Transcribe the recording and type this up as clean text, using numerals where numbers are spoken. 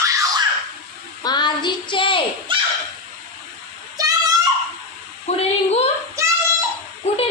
माझीचे. कुठे निघू? कुठे?